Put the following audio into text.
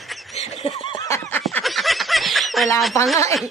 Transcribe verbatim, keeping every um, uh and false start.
Wala pa nga eh.